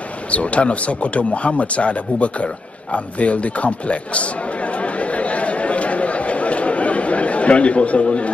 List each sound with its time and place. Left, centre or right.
0.3 s speech: left